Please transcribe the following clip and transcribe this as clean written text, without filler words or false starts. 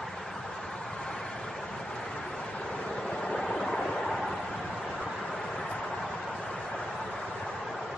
(no speech)